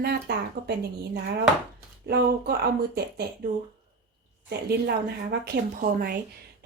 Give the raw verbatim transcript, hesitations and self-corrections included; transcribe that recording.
หน้าตาก็เป็นอย่างนี้นะเราเราก็เอามือแตะๆดู แตะลิ้นเรานะคะ ว่าเค็มพอไหม